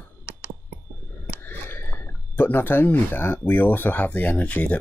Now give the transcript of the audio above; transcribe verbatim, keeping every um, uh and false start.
But not only that, we also have the energy that